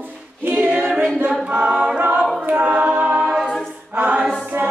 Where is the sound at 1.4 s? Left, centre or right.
Right.